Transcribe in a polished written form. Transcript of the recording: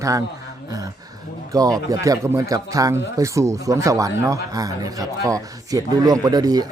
ทาง ก็เปรียบเทียบก็เหมือนกับทางไปสู่สวงสวรรค์เนาะเนี่ยครับก็เสร็จรุ่ล่วงไปด้วยดี